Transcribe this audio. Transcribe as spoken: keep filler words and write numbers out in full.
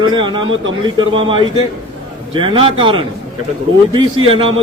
અનામત અમલી કરવામાં આવી છે, જેના કારણે ઓબીસી અનામત.